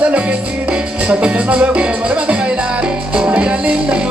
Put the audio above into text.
Lo que sí, tanto yo no veo que vuelva de bailar. Muchacha linda.